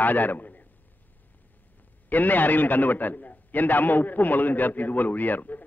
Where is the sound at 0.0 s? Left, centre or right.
Left.